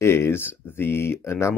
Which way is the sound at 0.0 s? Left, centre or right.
Left.